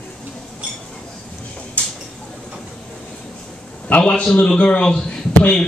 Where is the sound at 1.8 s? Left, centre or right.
Left.